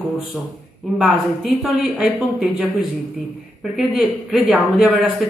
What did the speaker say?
Corso, in base ai titoli e ai punteggi acquisiti, perché crediamo di aver aspettato.